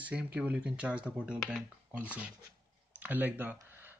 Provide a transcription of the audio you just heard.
Same cable you can charge the portable bank also. I like the